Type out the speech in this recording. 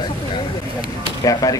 व्यापारिक।